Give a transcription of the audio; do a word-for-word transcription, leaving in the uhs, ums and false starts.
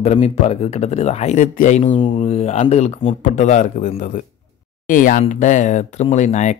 பிரமிப்பாக இருக்குது. கிட்டத்தட்ட இது ஆயிரத்தி ஐநூறு ஆண்டுகளுக்கு முற்பட்டதாக இருக்குது. இந்த இது ஆண்ட திருமலை நாயக்.